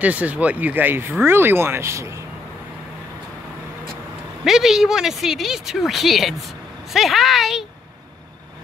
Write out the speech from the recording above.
This is what you guys really want to see. Maybe you want to see these two kids. Say hi.